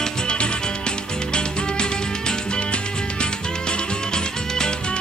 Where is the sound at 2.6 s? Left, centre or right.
Left.